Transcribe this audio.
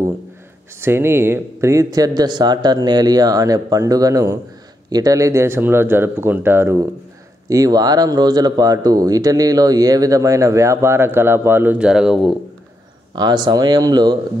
శని ప్రీత్యర్థ సాటర్నేలియా అనే పండుగను ఇటలీ దేశంలో జరుపుకుంటారు. ఈ వారం రోజుల పాటు ఇటలీలో ఏ విధమైన వ్యాపార కలాపాలు జరగవు. ఆ సమయంలో.